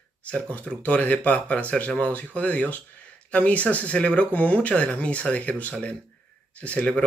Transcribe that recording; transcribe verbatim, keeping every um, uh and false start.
Ser constructores de paz para ser llamados hijos de Dios, la misa se celebró como muchas de las misas de Jerusalén. Se celebró.